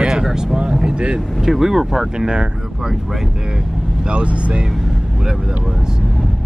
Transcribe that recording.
Took our spot. It did. Dude, we were parking there. We were parked right there. That was the same, whatever that was.